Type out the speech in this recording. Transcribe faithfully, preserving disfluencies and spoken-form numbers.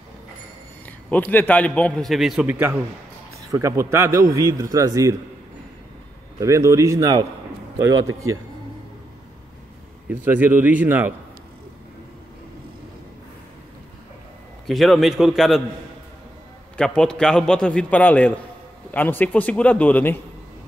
Outro detalhe bom pra você ver sobre carro se foi capotado é o vidro traseiro. Tá vendo? Original. Toyota aqui, ó. Vidro traseiro original. Porque geralmente quando o cara capota o carro, bota vidro paralelo. A não ser que for seguradora, né?